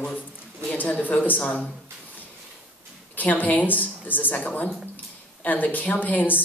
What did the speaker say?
We intend to focus on. Campaigns is the second one. And the campaigns